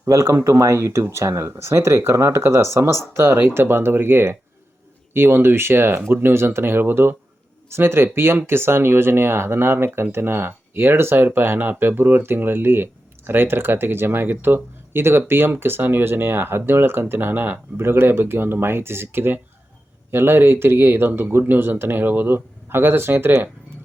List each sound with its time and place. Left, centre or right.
0.0 s speech: right